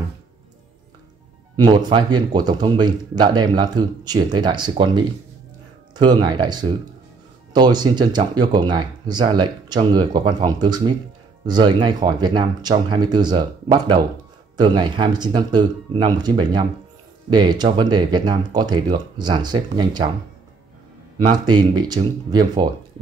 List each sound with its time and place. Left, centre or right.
1.6 s speech: centre
21.5 s speech: centre